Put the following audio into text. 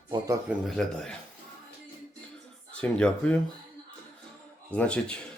Отак він виглядає. Всім дякую. Значить,